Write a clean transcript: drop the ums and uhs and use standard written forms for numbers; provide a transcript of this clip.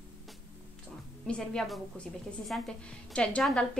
Insomma, mi serviva proprio così perché si sente, cioè già dal